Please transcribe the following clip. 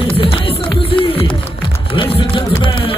Heißer für Sie, Ladies and Gentlemen.